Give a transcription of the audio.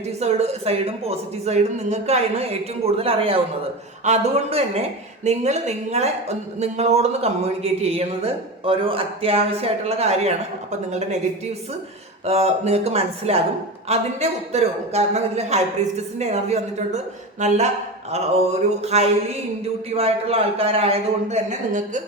സൈഡും പോസിറ്റീവ് സൈഡും നിങ്ങൾക്കാണ് ഏറ്റവും കൂടുതൽ അറിയാവുന്നത്. അതുകൊണ്ട് തന്നെ നിങ്ങൾ നിങ്ങളോടൊന്ന് കമ്മ്യൂണിക്കേറ്റ് ചെയ്യുന്നത് ഒരു അത്യാവശ്യമായിട്ടുള്ള കാര്യമാണ്. അപ്പം നിങ്ങളുടെ നെഗറ്റീവ്സ് നിങ്ങൾക്ക് മനസ്സിലാകും, അതിന്റെ ഉത്തരവും. കാരണം ഇതിൽ ഹൈ പ്രീസ്റ്റസിന്റെ എനർജി വന്നിട്ടുണ്ട്. നല്ല ഒരു ഹൈലി ഇൻറ്റ്യൂട്ടീവായിട്ടുള്ള ആൾക്കാരായതുകൊണ്ട് തന്നെ നിങ്ങൾക്ക്.